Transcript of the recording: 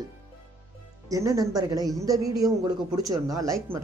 என்ன நண்பர்களே, இந்த வீடியோ உங்களுக்கு பிடிச்சிருந்தா லைக்.